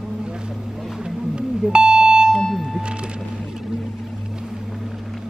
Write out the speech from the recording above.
単純に出てきてるから。